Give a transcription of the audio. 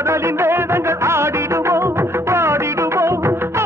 காதலின் வேதங்கள் ஆடிடுவோம் பாடிடுவோம்.